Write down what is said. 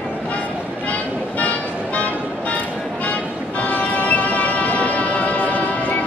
(no speech)